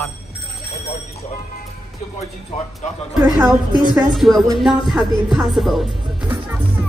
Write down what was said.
Your help, this festival would not have been possible.